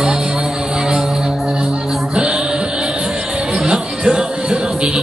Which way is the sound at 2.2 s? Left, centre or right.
Right.